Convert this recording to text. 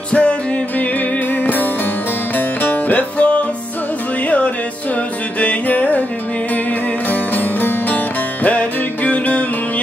Tüter mi? Vefasız yare söz değer mi? Her günüm.